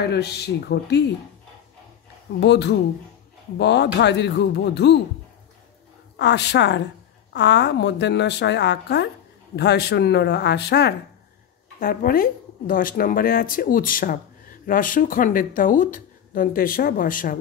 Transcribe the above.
রস্যি ঘটি। বধূ, ব ধয় দীর্ঘ বধূ। আষাঢ়, আ মধ্যাহ্নশয় আকার ঢয় শূন্য র আষাঢ়। তারপরে 10 নম্বরে আছে উৎসব, রস্য খণ্ডের উত দন্তেশ বসব।